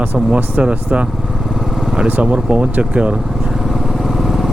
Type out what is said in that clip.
असं मस्त रस्ता आणि समोर पवन चक्क्यावर.